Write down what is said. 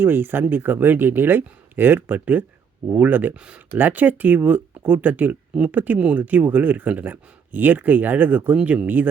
சந்திக்க வேண்டிய நிலை ஏற்பட்டு உள்ளது. லட்சத்தீவு கூட்டத்தில் 33 தீவுகள் இருக்கின்றன. இயற்கை அழகு கொஞ்சம்.